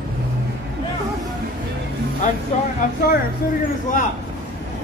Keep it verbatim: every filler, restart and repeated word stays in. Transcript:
I'm sorry, I'm sorry, I'm sitting in his lap.